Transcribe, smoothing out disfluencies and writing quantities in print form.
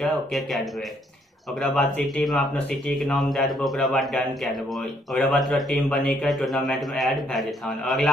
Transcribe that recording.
Okay कए देबै। ओकरा बाद सिटी में अपना सिटी के नाम दए देबो, ओकरा बाद डन कए देबो। ओकरा बाद तोरा टीम बनी के टूर्नामेंट में ऐड भए जेतन। अगला।